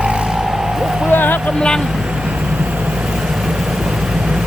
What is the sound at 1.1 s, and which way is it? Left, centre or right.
Boat, left.